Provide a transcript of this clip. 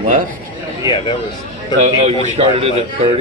Left? Yeah, that was 13. Oh, you started it at 30?